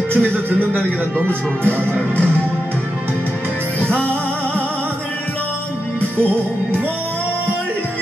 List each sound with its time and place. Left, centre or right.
0.1 s a man's voice: right
3.8 s music: left